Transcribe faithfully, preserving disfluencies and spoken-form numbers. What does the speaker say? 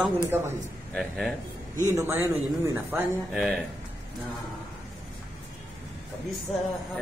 Yangu ni kama hii. Ehe. Hii ndo maneno yenye mimi nafanya Eh. na kabisa.